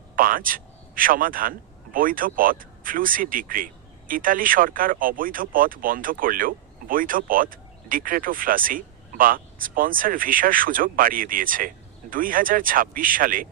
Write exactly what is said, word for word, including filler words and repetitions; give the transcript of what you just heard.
পাঁচ, সমাধান, বৈধ পথ, ফ্লুসি ডিক্রি। ইতালি সরকার অবৈধ পথ বন্ধ করলেও বৈধ পথ, ডিক্রেটো ফ্লাসি বা স্পন্সর ভিসার সুযোগ বাড়িয়ে দিয়েছে। দুই হাজার ছাব্বিশ সালে।